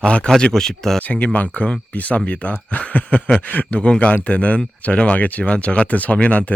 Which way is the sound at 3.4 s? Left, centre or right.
Left.